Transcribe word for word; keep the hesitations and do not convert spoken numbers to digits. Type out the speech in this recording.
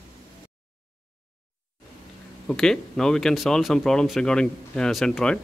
Okay, now we can solve some problems regarding uh, centroid.